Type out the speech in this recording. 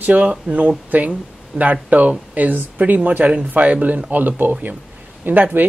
Note thing that is pretty much identifiable in all the perfume. In that way,